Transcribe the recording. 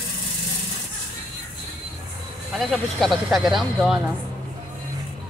Olha a jabuticaba aqui, tá grandona.